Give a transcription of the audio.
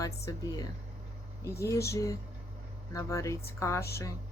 Собі їжі, наварити каші.